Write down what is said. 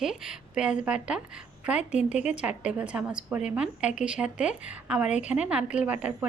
পেঁয়াজ বাটা প্রায় 3 থেকে 4 টেবিল চামচ পরিমাণ। একই সাথে আমার এখানে নারকেল বাটার।